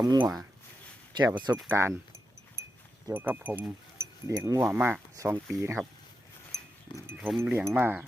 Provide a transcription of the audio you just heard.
งัว แชร์ประสบการณ์ เกี่ยวกับผมเลี้ยงงัวมา 2 ปีนะครับ ผมเลี้ยงมา